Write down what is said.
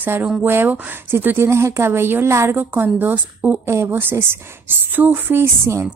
Usar un huevo. Si tú tienes el cabello largo, con 2 huevos es suficiente.